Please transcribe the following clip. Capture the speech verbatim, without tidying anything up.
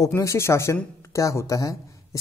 औपनिवेशिक शासन क्या होता है?